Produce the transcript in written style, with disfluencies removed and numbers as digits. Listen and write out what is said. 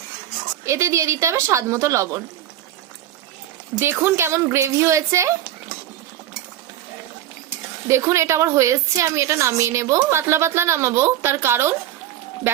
এতে দিয়ে দিতে হবে স্বাদ মতো লবণ। দেখুন কেমন গ্রেভি হয়েছে। দেখুন এটা আমার হয়ে এসছে, আমি এটা নামিয়ে নেব। পাতলা পাতলা নামাবো, তার কারণ।